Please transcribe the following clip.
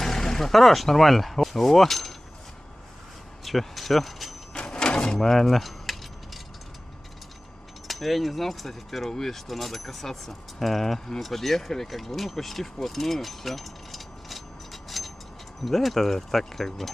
Ну, хорош, нормально. О! Че, все? Нормально. Я не знал, кстати, в первый выезд, что надо касаться. Мы подъехали, как бы, ну, почти вплотную, все. Да, это так как бы.